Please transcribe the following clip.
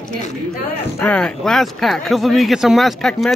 Alright, last pack. Hopefully we get some last pack magic.